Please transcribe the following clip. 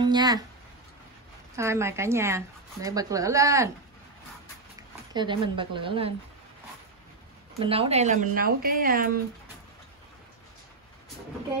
Nha. Thôi mà cả nhà, để bật lửa lên. Ok, để mình bật lửa lên. Mình nấu đây là mình nấu cái.